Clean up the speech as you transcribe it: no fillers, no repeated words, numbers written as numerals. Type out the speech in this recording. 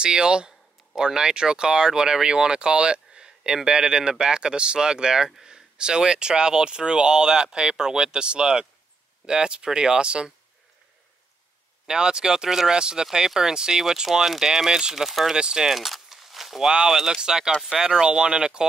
Seal or NitroCard, whatever you want to call it, embedded in the back of the slug there. So it traveled through all that paper with the slug. That's pretty awesome. Now let's go through the rest of the paper and see which one damaged the furthest in. Wow, it looks like our Federal 1 1/4.